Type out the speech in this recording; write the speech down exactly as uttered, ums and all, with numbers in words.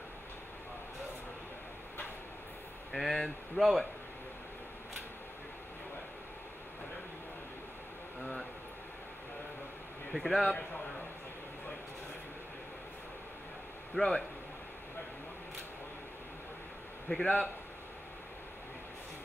Uh I don't really And throw it. You know what? Whatever you wanna do. Uh, Pick it up. Throw it. Pick it up.